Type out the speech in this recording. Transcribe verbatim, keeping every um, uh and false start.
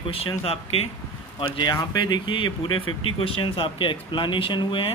Questions आपके, और यहाँ पे देखिए ये पूरे फिफ्टी क्वेश्चंस आपके एक्सप्लेनेशन हुए हैं।